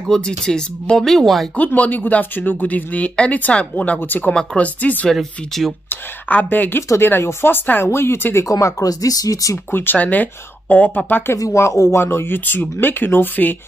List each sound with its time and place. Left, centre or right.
0.1 s speech: centre
1.6 s speech: left
5.1 s speech: centre
5.9 s speech: left
8.5 s speech: left
9.7 s speech: left
11.3 s speech: left